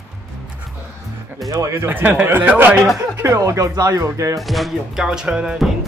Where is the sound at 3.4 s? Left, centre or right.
Right.